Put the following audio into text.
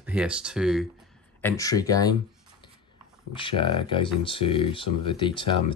PS2 entry game, which goes into some of the detail and the